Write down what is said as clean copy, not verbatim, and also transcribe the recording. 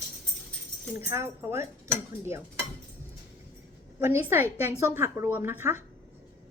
กินข้าวเพราะว่ากินคนเดียว วันนี้ใส่แกงส้มผักรวมนะคะ